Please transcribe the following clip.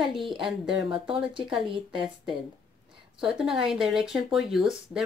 And dermatologically tested. So, ito na nga yung direction for use.